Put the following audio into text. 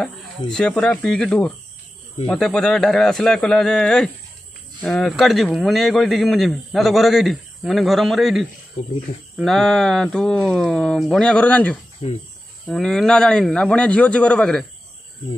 ସେ ପୁରା ପିଇକି ଡୋର୍। ମୋତେ ପଚାର ଡାଇରେକ୍ଟ ଆସିଲା, କହିଲା ଯେ ଏଇ କୁଆଡ଼େ ଯିବୁ? ମୁଁ ଏଇ ଗଳି ଦେଇକି ମୁଁ ଯିବି। ନା ତ ଘର କେଇଠି? ମାନେ ଘର ମୋର ଏଇଠି। ନା ତୁ ବଣିଆ ଘର ଜାଣିଛୁ? ମୁଁ ନା ଜାଣିନି। ନା ବଣିଆ ଝିଅ ଅଛି ଘର ପାଖରେ।